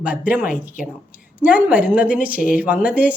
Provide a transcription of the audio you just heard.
ഭദ്രമായിരിക്കണം. ഞാൻ വന്നതിന്.